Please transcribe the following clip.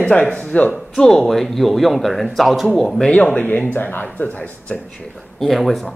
在只有作为有用的人，找出我没用的原因在哪里，这才是正确的。因为为什么？